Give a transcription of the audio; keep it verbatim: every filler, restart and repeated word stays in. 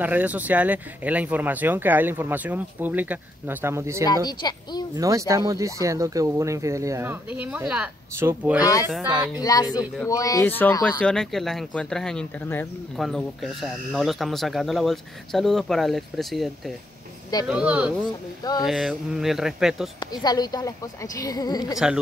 Las redes sociales, es la información que hay, la información pública. No estamos diciendo, La dicha no estamos diciendo que hubo una infidelidad. No, dijimos Eh, la supuesta. La supuesta. Y son cuestiones que las encuentras en internet cuando busques, o sea, no lo estamos sacando de la bolsa. Saludos para el expresidente de Perú. Saludos. Eh, mil respetos. Y saluditos a la esposa. Saludos.